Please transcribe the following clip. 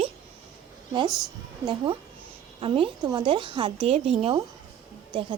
ব্যাস দেখো আমি তোমাদের হাত দিয়ে ভেঙেও দেখা।